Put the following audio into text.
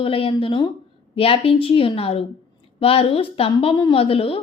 యందును వ్యాపించియున్నారు. వారు స్తంభము మొదలు.